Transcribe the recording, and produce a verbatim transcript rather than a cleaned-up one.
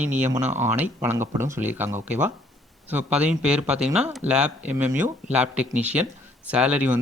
நியமன ஆணை வழங்கப்படும் சொல்லியிருக்காங்க, ஓகேவா? ஸோ பதவியின் பேர் பார்த்தீங்கன்னா lab M M U lab technician. Salary வந்து.